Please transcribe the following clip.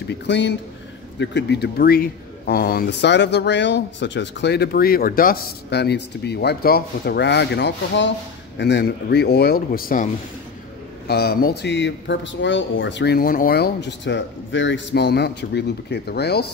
To be cleaned. There could be debris on the side of the rail, such as clay debris or dust. That needs to be wiped off with a rag and alcohol, and then re-oiled with some multi-purpose oil or 3-in-1 oil, just a very small amount to re-lubricate the rails.